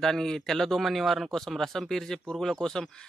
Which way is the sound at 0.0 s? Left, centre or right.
Centre.